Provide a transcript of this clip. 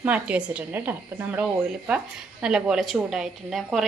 മാറ്റി വെച്ചിട്ടുണ്ട് കേട്ടോ. അപ്പോൾ നമ്മുടെ ഓയിലിപ്പോൾ നല്ലപോലെ ചൂടായിട്ടുണ്ട്. കുറേ.